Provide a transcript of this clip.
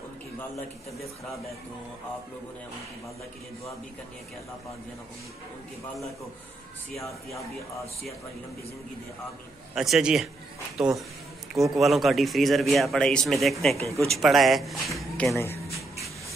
उनकी वालदा की तबीयत ख़राब है, तो आप लोगों ने उनकी वालदा के लिए दुआ भी करनी है कि अल्लाह पाक जो है ना उनकी वालदा को सेहत याबी और सेहत वाली लंबी ज़िंदगी दे, आमीन। अच्छा जी, तो कोक वालों का डीप फ्रीज़र भी है पड़ा है, इसमें देखते हैं कि कुछ पड़ा है कि नहीं।